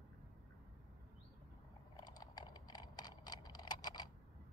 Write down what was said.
(no speech)